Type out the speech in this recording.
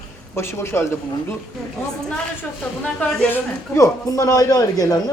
Başıboş halde bulundu. Ama bunlar da çok da. Bunlar kardeş mi? Yok, bunlar ayrı ayrı gelenler.